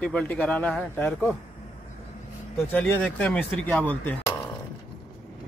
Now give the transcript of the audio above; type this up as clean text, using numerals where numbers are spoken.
पलटी कराना है टायर को। तो चलिए देखते हैं मिस्त्री क्या बोलते हैं।